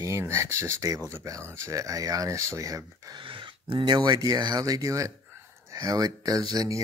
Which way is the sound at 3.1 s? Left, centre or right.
Right.